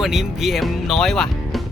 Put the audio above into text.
วันนี้ PM น้อยว่ะ